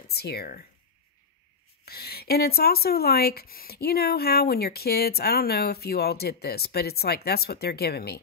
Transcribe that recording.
Here. And it's also like, you know how when your kids, I don't know if you all did this, but it's like that's what they're giving me.